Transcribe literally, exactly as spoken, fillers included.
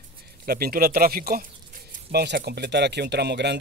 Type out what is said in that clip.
La pintura tráfico. Vamos a completar aquí un tramo grande.